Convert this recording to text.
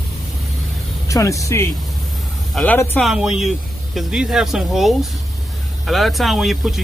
I'm trying to see. A lot of time when you, because these have some holes, a lot of time when you put your